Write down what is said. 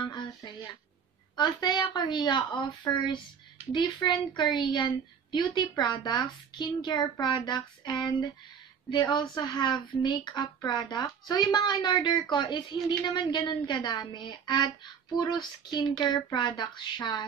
Althea. Althea Korea offers different Korean beauty products, skincare products, and they also have makeup products. So, yung mga in-order ko is hindi naman ganun kadami at puro skincare products siya.